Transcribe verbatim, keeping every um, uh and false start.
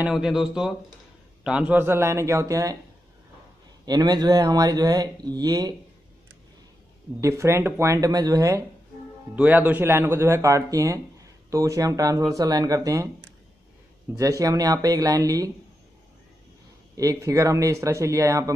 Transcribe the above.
होती हैं दोस्तों। ट्रांसवर्सल लाइनें क्या होती हैं, इनमें जो है हमारी जो है ये डिफरेंट पॉइंट में जो है दो या दो से लाइन को जो है काटती हैं, तो उसे हम ट्रांसवर्सल लाइन करते हैं। जैसे हमने यहाँ पे एक लाइन ली, एक फिगर हमने इस तरह से लिया, यहाँ पे।